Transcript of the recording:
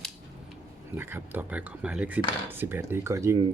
นะครับ ต่อไปก็หมายเลข11 11นี้ก็ยิ่ง